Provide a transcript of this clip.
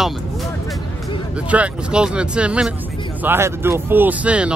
The track was closing in 10 minutes, so I had to do a full send.